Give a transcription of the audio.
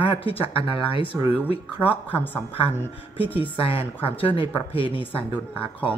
ารถที่จะ analyze หรือวิเคราะห์ความสัมพันธ์ พิธีแซน ความเชื่อในประเพณีแซนโดนตาของ